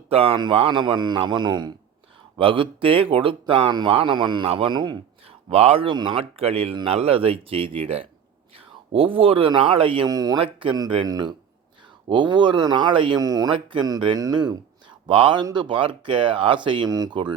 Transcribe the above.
கொடுத்தான் வானவன் அவனும், வகுத்தே கொடுத்தான் வானவன் அவனும், வாழும் நாட்களில் நல்லதைச் செய்திட. ஒவ்வொரு நாளையும் உனக்கென்றெண்ணு, ஒவ்வொரு நாளையும் உனக்கென்றெண்ணு, வாழ்ந்து பார்க்க ஆசையும் கொள்ளு.